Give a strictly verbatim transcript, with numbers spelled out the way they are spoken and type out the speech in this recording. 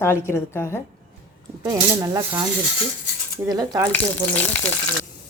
தாளிக்கிறதுக்காக. இப்போ எண்ணெய் நல்லா காஞ்சிருச்சு. இதில் தாளிக்கிற பொருள்களை சேர்த்துக்கிறோம்.